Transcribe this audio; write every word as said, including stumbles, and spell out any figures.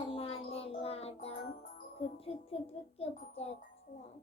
Anneannemlerden. Köpük köpük yapacaklar.